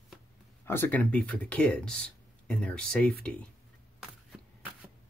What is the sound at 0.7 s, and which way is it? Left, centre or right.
Speech, centre.